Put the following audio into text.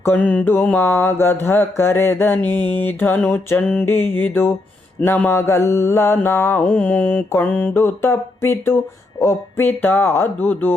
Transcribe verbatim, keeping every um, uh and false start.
ಕಂಡು ಮಾಗಧ ಕರೆದನೀ ಧನು ಚಂಡಿಯಿದು ನಮಗಲ್ಲ ನಾವು ಕೊಂಡು ತಪ್ಪಿತು ಒಪ್ಪಿತಾದುದು.